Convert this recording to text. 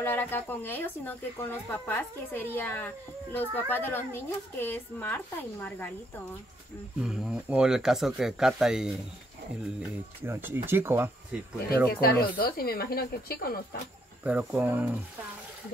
Hablar acá con ellos, sino que con los papás, que sería los papás de los niños, que es Marta y Margarito. O el caso que Cata y Chico, ¿va? Sí, pues. Pero que estar los dos, y me imagino que el Chico no está. Pero con...